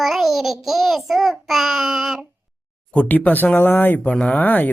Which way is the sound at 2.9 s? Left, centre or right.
Centre.